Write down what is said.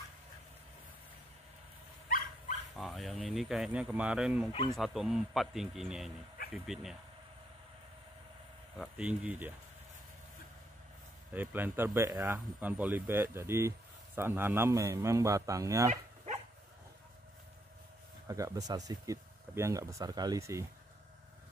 Nah, yang ini kayaknya kemarin mungkin 14 tingginya ini bibitnya. Agak tinggi dia. Dari planter bag ya, bukan polybag. Jadi saat nanam memang batangnya agak besar sedikit, tapi yang nggak besar kali sih.